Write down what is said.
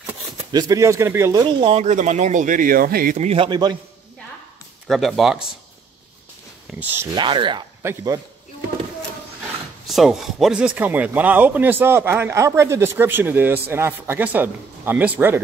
This video is going to be a little longer than my normal video. Hey, Ethan, will you help me, buddy? Yeah. Grab that box and slide her out. Thank you, bud. You're welcome. So, what does this come with? When I open this up, I read the description of this, and I guess I misread it.